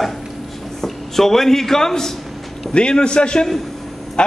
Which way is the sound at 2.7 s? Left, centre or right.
Left.